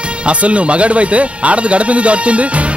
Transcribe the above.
అసలు నువ్వు మగాడివైతే ఆడది గడపెందుకు దాటుతుంది?